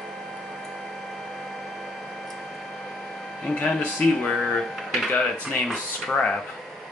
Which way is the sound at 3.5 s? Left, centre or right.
Left.